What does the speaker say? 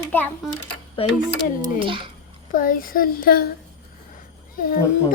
പൈസ അല്ലേ? പൈസ ഇല്ല.